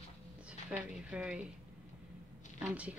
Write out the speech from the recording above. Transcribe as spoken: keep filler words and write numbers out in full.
It's very, very anti.